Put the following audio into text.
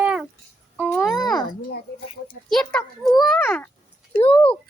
อ๋อ เย็บตักบัว ลูก